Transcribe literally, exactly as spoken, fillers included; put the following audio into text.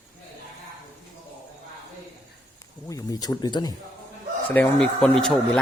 โอ้ยมีชุดด้วยตัวนี่ แสดงว่ามีคนมีโชคมีลาภ